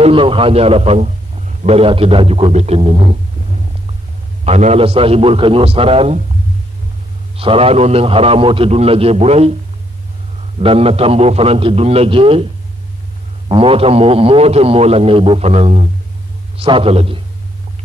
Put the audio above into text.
Maŋ haaɲi a la faŋ, bari ate daajikoo be teŋ ne nuŋ. A niŋ a la saahiboolu ka ɲoo saraan, saraanoo meŋ haraamoo te duŋ na jee burayi, danna tamboo fanaŋ te duŋ na jee, moo te moo la ŋayiboo fanaŋ saata la jee.